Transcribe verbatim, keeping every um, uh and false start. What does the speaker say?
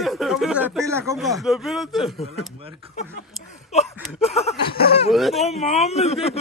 ¿Cómo se depila, compa? Depílate. No mames, qué.